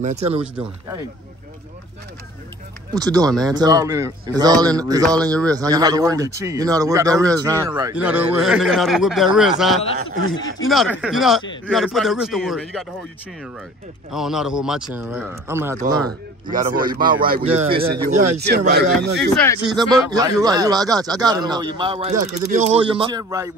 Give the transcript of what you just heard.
Man, tell me what you're doing. Hey. What you doing, man? Tell me. It's all in your wrist, huh? You know how to work that. You know how to work that wrist, huh? Right, you know how to work, nigga know how to whip that wrist, huh? You know how to put that wrist to work. Man. You got to hold your chin right. I don't know how to hold my chin right. Yeah. I'm gonna have to learn. You gotta hold your mouth right when you're fishing. You hold your chin right. Exactly. See, you're right. You're right. I got you. I got him now. Yeah, because if you don't hold your mouth right.